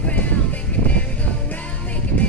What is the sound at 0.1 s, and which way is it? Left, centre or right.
Music, left.